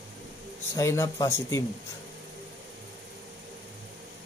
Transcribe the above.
Sign up positive.